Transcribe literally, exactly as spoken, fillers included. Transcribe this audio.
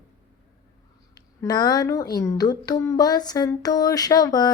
ನಾನು ಇಂದು ತುಂಬ ಸಂತೋಷವಾಗಿ.